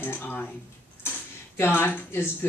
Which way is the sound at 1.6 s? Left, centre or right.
Left.